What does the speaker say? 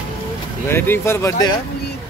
Waiting for birthday.